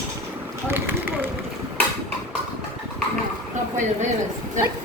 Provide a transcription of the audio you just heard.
না, সব হয়ে গেছে।